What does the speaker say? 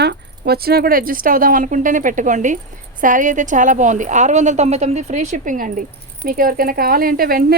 వచ్చినా కూడా అడ్జస్ట్ అవుదాం అనుకుంటేనే పెట్టుకోండి. శారీ అయితే చాలా బాగుంది. 699 ఫ్రీ షిప్పింగ్ అండి. మీకు ఎవరికైనా కావాలి అంటే వెంటనే.